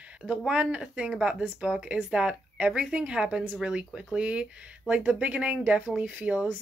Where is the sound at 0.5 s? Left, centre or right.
Right.